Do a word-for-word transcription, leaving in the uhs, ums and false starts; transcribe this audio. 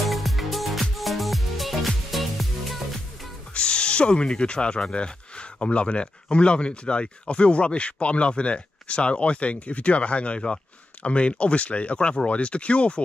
So many good trails around here. I'm loving it. I'm loving it today. I feel rubbish, but I'm loving it. So I think if you do have a hangover, I mean, obviously a gravel ride is the cure for